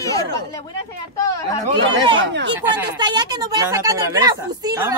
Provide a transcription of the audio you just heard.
Le voy a enseñar todo. La naturaleza. Y cuando está allá que nos vaya sacando el gran fusil.